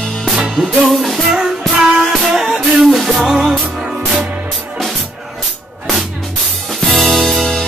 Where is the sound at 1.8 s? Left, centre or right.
Centre.